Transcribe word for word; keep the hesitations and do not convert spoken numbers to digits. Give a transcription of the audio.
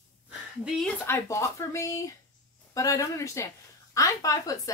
These I bought for me, but I don't understand. I'm five foot seven.